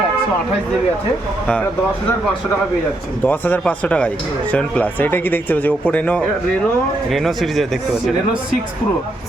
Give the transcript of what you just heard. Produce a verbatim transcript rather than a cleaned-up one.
একশো আঠাশ জিবি আছে। হ্যাঁ। এটা দশ হাজার পাঁচশো টাকা পেয়ে যাচ্ছে। দশ হাজার পাঁচশো টাকায় সেভেন প্লাস। এটা কি দেখতে পাচ্ছি? Oppo Reno. রেনো। রেনো সিরিজের দেখতে পাচ্ছি। Reno six pro.